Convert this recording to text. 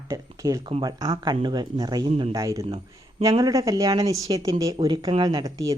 കേൾക്കുമ്പോൾ ആ കണ്ണുകൾ നിറയുന്നുണ്ടായിരുന്നു. ഞങ്ങളുടെ കല്യാണ നിശ്ചയത്തിന്റെ ഒരുക്കങ്ങൾ നടത്തിയത്.